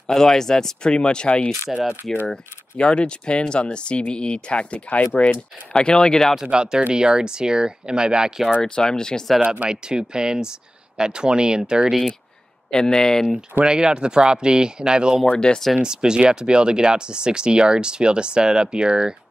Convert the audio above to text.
Otherwise, that's pretty much how you set up your yardage pins on the CBE Tactik Hybrid. I can only get out to about 30 yards here in my backyard, so I'm just gonna set up my two pins at 20 and 30. And then when I get out to the property and I have a little more distance, because you have to be able to get out to 60 yards to be able to set up your